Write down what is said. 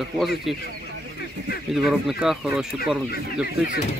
Возить їх від виробника, хороший корм для птиці.